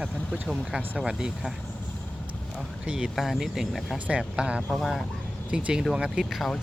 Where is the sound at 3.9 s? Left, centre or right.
Right.